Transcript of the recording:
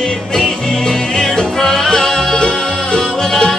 Me here to cry. Well, I